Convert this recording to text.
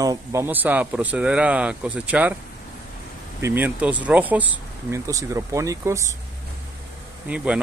Vamos a proceder a cosechar pimientos rojos, pimientos hidropónicos. Y bueno,